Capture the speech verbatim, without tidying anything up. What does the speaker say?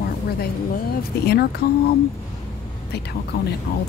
Where they love the intercom. They talk on it all